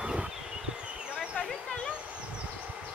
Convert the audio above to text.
Il aurait fallu celle-là.